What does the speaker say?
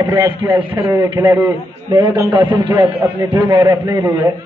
प्रयास किया, इस तरह खिलाड़ी ने एक अंक हासिल किया अपनी टीम और अपने लिए।